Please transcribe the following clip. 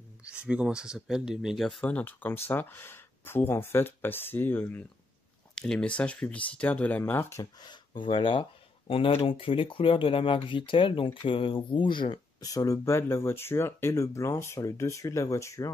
Je sais plus comment ça s'appelle, des mégaphones, un truc comme ça, pour en fait passer les messages publicitaires de la marque. Voilà. On a donc les couleurs de la marque Vittel, donc rouge sur le bas de la voiture et le blanc sur le dessus de la voiture.